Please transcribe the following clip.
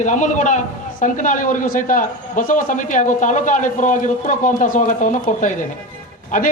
ರಾಮನಗೌಡ ಸಂಕನಾಳಿಯವರಿಗೂ ಸಹಿತ ಬಸವ ಸಮಿತಿ ಹಾಗೂ ತಾಲೂಕು ಆಡಳಿತ ಪರವಾಗಿ ಹೃತ್ಪೂರ್ವಕವಾದಂತಹ ಸ್ವಾಗತವನ್ನು ಕೊಡ್ತಾ ಇದ್ದೇನೆ. ಅದೇ.